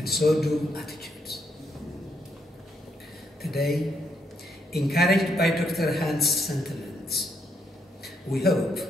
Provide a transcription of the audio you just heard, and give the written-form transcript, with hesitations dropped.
And so do attitudes. Today, encouraged by Dr. Hunt's sentiments, we hope